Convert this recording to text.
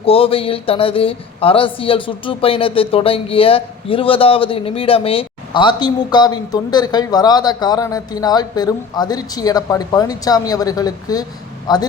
கோவையில் தனது அரசியல் சுற்றுப்பயணத்தை தொடங்கிய 20வது நிமிடமே அதிமுகவின் தொண்டர்கள் வராத காரணத்தினால் பெரும் அதிர்ச்சி எடப்பாடி பழனிசாமி அவர்களுக்கு.